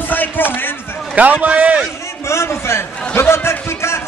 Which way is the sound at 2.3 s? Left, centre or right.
Left.